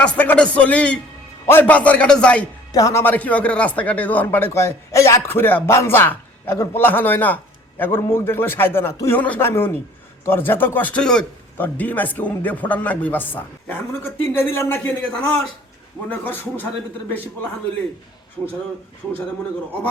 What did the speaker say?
রাস্তাঘাটে চলি, ওই বাজার ঘাটে যাই, তখন আমার কিবা করে রাস্তাঘাটে দোকান পাড়ে কয়, এই আট খুঁড়া বানজা, এখন পোলাহান হয় না, এখন মুখ দেখলে সাইদা না। তুই হনস না আমি হনি, তোর যত কষ্টই হোক তোর ডিম আজকে উম দিয়ে ফোটান নাকবি বাচ্চা। এখন মনে কর তিনটা দিলাম না কি এনেকে জানস, মনে কর সংসারের ভিতরে বেশি পোলাহান হইলে সংসারে মনে কর অভাব।